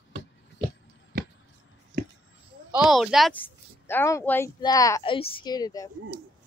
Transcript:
Oh, that's... I don't like that. I'm scared of them. Ooh.